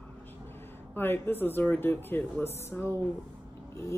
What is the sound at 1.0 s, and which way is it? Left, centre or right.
Speech, left.